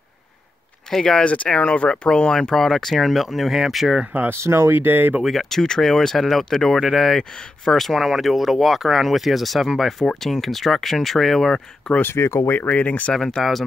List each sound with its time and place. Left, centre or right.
0.8 s speech: centre
1.2 s speech: left
2.5 s speech: centre
4.3 s speech: right
5.2 s speech: centre
12.0 s speech: left
12.6 s speech: left
13.1 s speech: centre